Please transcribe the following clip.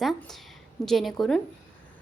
जेणेकरून.